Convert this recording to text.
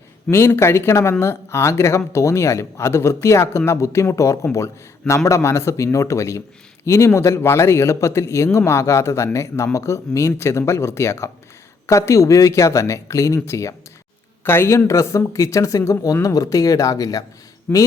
മീൻ കഴിക്കണമെന്ന് ആഗ്രഹം തോന്നിയാലും അത് വൃത്തിയാക്കുന്ന ബുദ്ധിമുട്ട് ഓർക്കുമ്പോൾ നമ്മുടെ മനസ്സ് പിന്നോട്ട് വലിയും. ഇനി മുതൽ വളരെ എളുപ്പത്തിൽ എങ്ങുമാകാതെ തന്നെ നമുക്ക് മീൻ ചെതുമ്പൽ വൃത്തിയാക്കാം. കത്തി ഉപയോഗിക്കാതെ തന്നെ ക്ലീനിങ് ചെയ്യാം. കൈയും ഡ്രസ്സും കിച്ചൺ സിങ്കും ഒന്നും വൃത്തികേടാകില്ല. മീൻ.